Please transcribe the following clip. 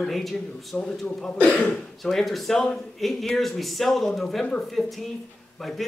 An agent who sold it to a publisher. So after selling 8 years, we sell it on November 15th. My